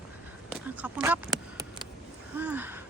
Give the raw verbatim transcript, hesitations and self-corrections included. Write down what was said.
ขอบคุณครับ